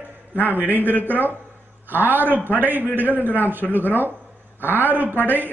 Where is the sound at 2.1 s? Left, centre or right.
Right.